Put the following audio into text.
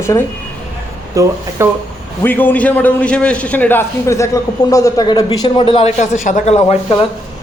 নেই। তো একটা উইগো 19-এর মডেল, 19-এর রেজিস্ট্রেশন, এটা আস্কিং প্রাইস 1,15,000 টাকা। এটা 20-এর মডেল আরেকটা আছে সাদা colour, white colour.